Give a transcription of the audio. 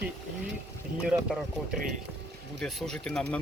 І генератора, котрий буде служити нам на.